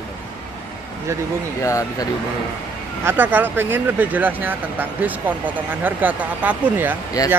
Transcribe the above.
Bisa dihubungi? Ya, bisa dihubungi. Atau kalau pengen lebih jelasnya tentang diskon, potongan harga atau apapun ya,